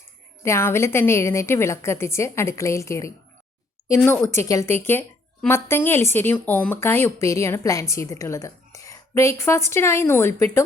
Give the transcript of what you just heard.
രാവിലെ തന്നെ എഴുന്നേറ്റ് വിളക്ക് കത്തിച്ച് അടുക്കളയിൽ കയറി. ഇന്ന് ഉച്ചക്കലത്തേക്ക് മത്തങ്ങ എലിശ്ശേരിയും ഓമക്കായ ഉപ്പേരിയാണ് പ്ലാൻ ചെയ്തിട്ടുള്ളത്. ബ്രേക്ക്ഫാസ്റ്റിനായി നൂൽപ്പിട്ടും.